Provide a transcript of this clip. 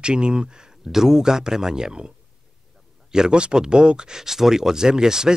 Činim druga prema njemu. Jer Gospod Bog stvori od zemlje sve.